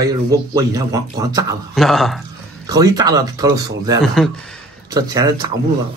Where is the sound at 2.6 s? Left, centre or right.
Centre.